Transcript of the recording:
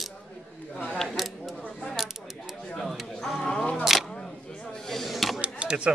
It's a